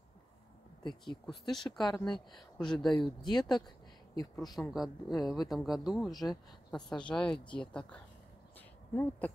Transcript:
Такие кусты шикарные, уже дают деток. И в прошлом году, в этом году уже насажаю деток. Ну, вот так.